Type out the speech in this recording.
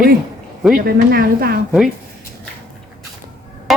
เฮ้ย จะเป็นมะนาวหรือเปล่า เฮ้ย